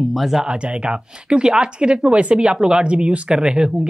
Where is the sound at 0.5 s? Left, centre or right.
Right.